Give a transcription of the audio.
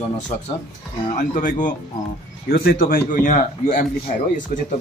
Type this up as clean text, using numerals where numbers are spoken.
गर्न सक्छ। अनि तपाईँको यो चाहिँ तपाईँको यहाँ यो एम्प्लिफायर हो, यसको चाहिँ।